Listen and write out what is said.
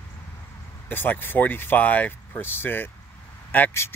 It's like 45% extra.